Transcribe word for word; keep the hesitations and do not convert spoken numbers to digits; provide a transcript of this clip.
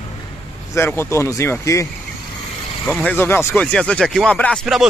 Fizeram um contornozinho aqui. Vamos resolver umas coisinhas hoje aqui. Um abraço pra você.